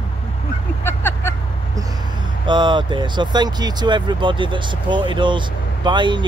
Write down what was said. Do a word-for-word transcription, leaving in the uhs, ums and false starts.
Oh dear. So thank you to everybody that supported us, buying.